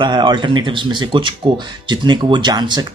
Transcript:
Alternatives में से कुछ को जितने को वो जान सकते।